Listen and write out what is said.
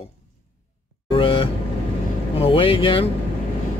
We're on our way again.